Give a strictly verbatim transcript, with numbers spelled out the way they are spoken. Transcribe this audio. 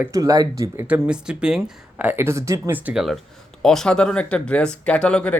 একটু light deep, একটা মিষ্টি পিঙ্ক, এটা হচ্ছে ডিপ মিষ্টি কালার। অসাধারণ একটা ড্রেস, ক্যাটালগের।